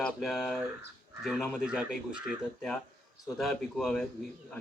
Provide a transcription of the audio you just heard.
आपल्या जेवणामध्ये ज्या काही गोष्टी येतात त्या स्वतः पिकवाव्यात.